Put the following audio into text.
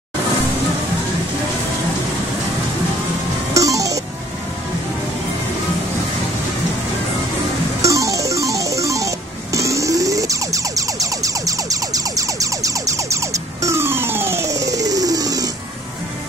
(no speech)